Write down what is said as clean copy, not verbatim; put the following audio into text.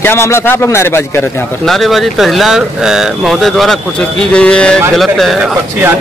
क्या मामला था? आप लोग नारेबाजी कर रहे थे यहाँ पर? नारेबाजी तहसीलदार महोदय द्वारा कुछ की गई है गलत है।